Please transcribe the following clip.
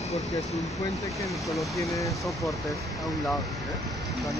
Porque es un puente que no solo tiene soportes a un lado, ¿sí? O sea,